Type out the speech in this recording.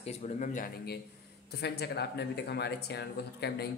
इस वीडियो में हम जानेंगे। तो फ्रेंड्स, अगर आपने अभी तक हमारे चैनल को सब्सक्राइब नहीं